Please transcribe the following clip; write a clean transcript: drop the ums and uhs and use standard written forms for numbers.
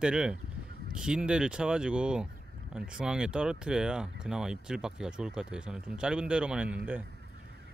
대를 긴 대를 쳐가지고 한 중앙에 떨어뜨려야 그나마 입질 받기가 좋을 것 같아요. 저는 좀 짧은 대로만 했는데.